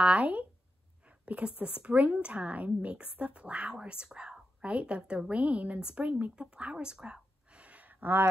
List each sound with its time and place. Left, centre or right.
0.0 s speech: right